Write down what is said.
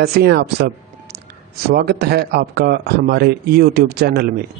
कैसे हैं आप सब? स्वागत है आपका हमारे YouTube channel में।